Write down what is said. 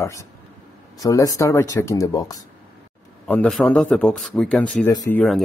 So let's start by checking the box. On the front of the box we can see the figure and the